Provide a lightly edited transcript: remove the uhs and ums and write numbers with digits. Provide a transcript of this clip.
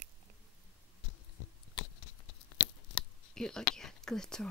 You look like you had glitter.